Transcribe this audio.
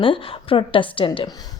Protestant.